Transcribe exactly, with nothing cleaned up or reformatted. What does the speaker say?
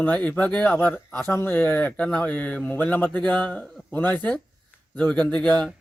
না, এপাকে আবার আসাম এ, একটা মোবাইল নাম্বার থেকে ফোন আইছে যে ওইখান থেকে।